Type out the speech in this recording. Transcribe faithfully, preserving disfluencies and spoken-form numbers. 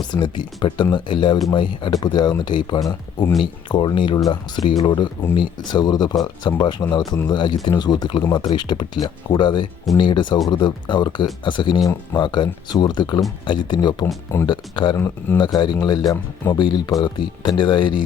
താമസത്തിനെത്തി. പെട്ടെന്ന് എല്ലാവരുമായി അടുപ്പത്തിലാകുന്ന ടൈപ്പാണ് ഉണ്ണി. കോളനിയിലുള്ള സ്ത്രീകളോട് ഉണ്ണി സൗഹൃദ സംഭാഷണം നടത്തുന്നത് അജിത്തിനും സുഹൃത്തുക്കൾക്കും അത്ര ഇഷ്ടപ്പെട്ടില്ല. കൂടാതെ ഉണ്ണിയുടെ സൗഹൃദം അവർക്ക് അസഹനീയമാക്കാൻ സുഹൃത്തുക്കളും അജിത്തിന്റെ ഒപ്പം ഉണ്ട്. കാണുന്ന കാര്യങ്ങളെല്ലാം മൊബൈലിൽ പകർത്തി തന്റേതായ.